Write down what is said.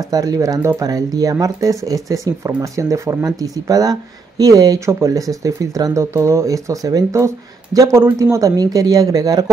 Estar liberando para el día martes. Esta es información de forma anticipada y de hecho pues les estoy filtrando todos estos eventos. Ya por último también quería agregar.